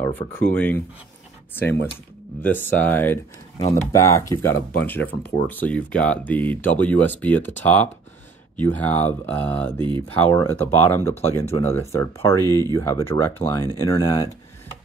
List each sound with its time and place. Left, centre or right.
0.0 s speech: centre
9.8 s speech: right
10.6 s speech: centre
11.4 s speech: left
11.8 s speech: centre
12.4 s speech: centre
12.7 s speech: centre
13.1 s speech: left